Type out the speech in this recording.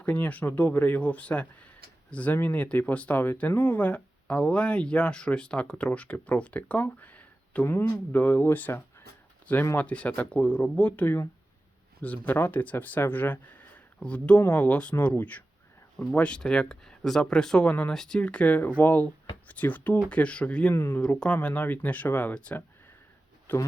Звісно, добре його все замінити і поставити нове, але я щось так трошки провтикав, тому довелося займатися такою роботою, збирати це все вже вдома власноруч. От бачите, як запресовано настільки вал в ці втулки, що він руками навіть не шевелиться. Тому